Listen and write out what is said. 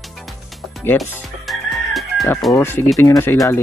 Gets? Tapos, sigitin nyo na sa ilalim.